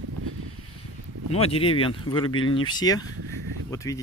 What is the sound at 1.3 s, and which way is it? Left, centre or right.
Speech, centre.